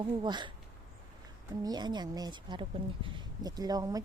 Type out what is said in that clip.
ฮู้ว่ามันมีอะหยังแน่ จะพาทุกคนอยากลองมา